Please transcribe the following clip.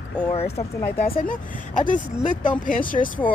or something like that? I said, no, I just looked on Pinterest for